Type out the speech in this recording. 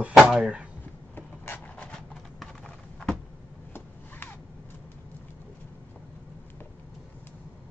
Fire.